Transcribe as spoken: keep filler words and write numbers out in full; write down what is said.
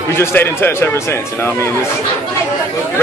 We just stayed in touch ever since, you know what I mean? This.